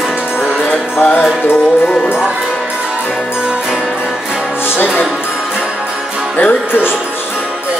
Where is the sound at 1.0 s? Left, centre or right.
Left.